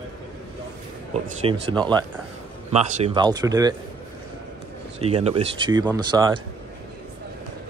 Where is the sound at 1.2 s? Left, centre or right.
Centre.